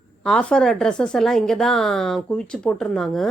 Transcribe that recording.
Offer dresses எல்லாம் இங்கே தான் குவிச்சு போட்டிருந்தாங்க.